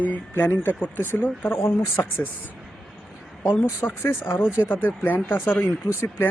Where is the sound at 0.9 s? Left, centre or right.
Left.